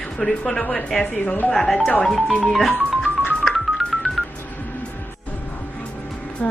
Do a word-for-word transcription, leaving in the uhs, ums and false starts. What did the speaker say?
คนทุกคนต้องเปิดแอร์สี่องศาและจ่อที่จิมมี่แล้ว